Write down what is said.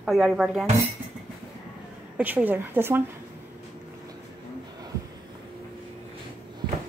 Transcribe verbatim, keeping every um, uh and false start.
Oh, you already brought it in? Which freezer? This one?